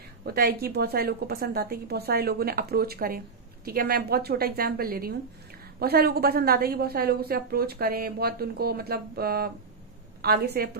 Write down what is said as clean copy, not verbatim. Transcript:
होता है कि बहुत सारे लोगों को पसंद आते हैं कि बहुत सारे लोगों ने अप्रोच करें, ठीक है। मैं बहुत छोटा एग्जाम्पल ले रही हूँ। बहुत सारे लोगों को पसंद आता है कि बहुत सारे लोगों से अप्रोच करें, बहुत उनको मतलब आगे से।